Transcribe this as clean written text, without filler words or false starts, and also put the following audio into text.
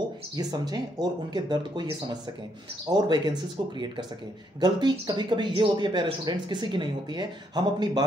ये समझें और उनके दर्द को ये समझ सकें और वैकेंसीज को क्रिएट कर सकें। गलती कभी कभी ये होती है प्यारे स्टूडेंट्स, किसी की नहीं होती है, हम अपनी बात।